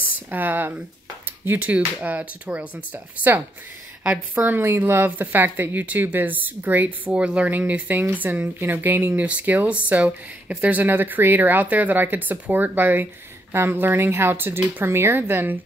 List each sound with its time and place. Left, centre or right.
0.3 s speech: right
4.0 s a woman's voice: centre
4.5 s speech: right
9.2 s speech: centre